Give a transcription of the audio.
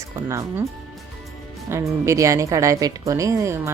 చేసుకున్నాము. అండ్ బిర్యానీ కడాయి పెట్టుకొని.